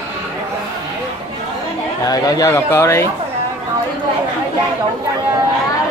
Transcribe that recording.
Rồi con vô gặp cô đi.